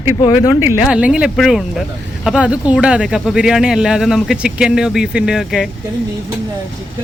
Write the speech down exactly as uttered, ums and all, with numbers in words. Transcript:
പോയതുകൊണ്ടില്ല, അല്ലെങ്കിൽ എപ്പോഴും ഉണ്ട്. അപ്പോൾ അത് കൂടാതെ കപ്പ ബിരിയാണി അല്ലാതെ നമുക്ക് ചിക്കന്റെയോ ബീഫിന്റെയോ ഒക്കെ? ചിക്കനും ബീഫും ചിക്കൻ.